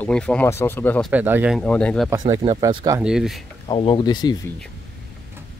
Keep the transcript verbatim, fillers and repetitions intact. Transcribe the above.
Alguma informação sobre as hospedagens onde a gente vai passando aqui na Praia dos Carneiros ao longo desse vídeo.